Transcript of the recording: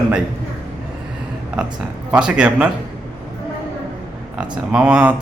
নাই। আচ্ছা, পাশে কে আপনার? আচ্ছা, মামা।